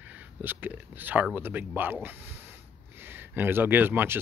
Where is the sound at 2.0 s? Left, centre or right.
Right.